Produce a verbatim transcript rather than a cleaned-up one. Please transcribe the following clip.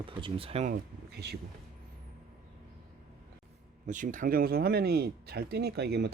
지금 사용하고 계시고, 뭐 지금 당장 우선 화면이 잘 뜨니까 이게 뭐.